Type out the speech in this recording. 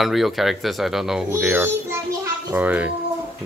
Sanrio characters, I don't know who they are. Please let me have this. Oh,